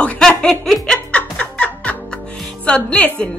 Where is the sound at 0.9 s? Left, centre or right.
Left.